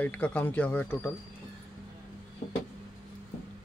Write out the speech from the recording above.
Light का काम किया हुआ है टोटल।